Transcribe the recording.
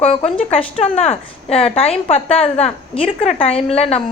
கொஞ்சம் கஷ்டம்தான், டைம் பத்தாது தான். இருக்கிற டைமில் நம்ம.